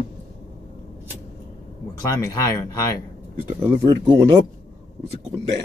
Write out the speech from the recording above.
We're climbing higher and higher. Is the elevator going up or is it going down?